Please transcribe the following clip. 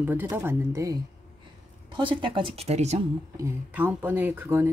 한번 뜯어봤는데 터질 때까지 기다리죠 뭐. 예, 다음번에 그거는.